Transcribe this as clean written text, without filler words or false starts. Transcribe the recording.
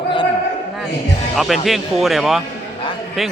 เงิน นั่น เอาเป็นเพลงครูได้บ่ เพลง